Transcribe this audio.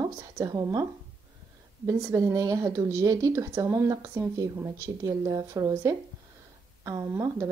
حتى هما. بالنسبة لهنايا هادو الجديد وحتى هما منقصين فيهم هادشي ديال Frozen. هما دابا.